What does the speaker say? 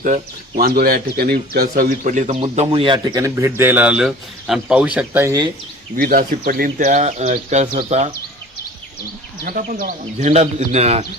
वांदोळा या ठिकाणी कळसा वीज पडली तर मुद्दामून या ठिकाणी भेट द्यायला आलं आणि पाहू शकता, हे वीज अशी पडली आणि त्या कळसाचा झेंडा.